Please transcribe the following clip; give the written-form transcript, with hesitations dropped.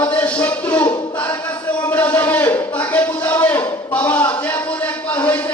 আমাদের শত্রু, তার কাছেও আমরা যাব, তাকে বুঝাবো, বাবা যে ভুল একবার হয়েছে।